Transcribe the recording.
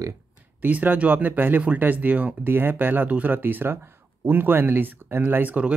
तीसरा, जो आपने पहले फुल टेस्ट दिए हैं, पहला, दूसरा, तीसरा, उनको एनालाइज करोगे।